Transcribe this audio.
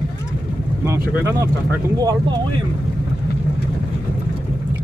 Não, chegou ainda não, tá perto um golo bom ainda.